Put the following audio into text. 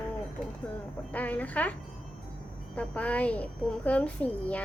ปุ่ม Home กดได้นะคะ ต่อไปปุ่มเพิ่มเสีย